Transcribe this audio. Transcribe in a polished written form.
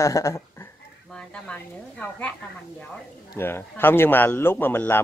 Mà người ta mần những khâu khác ta mần giỏi. Dạ. Không, nhưng mà lúc mà mình làm.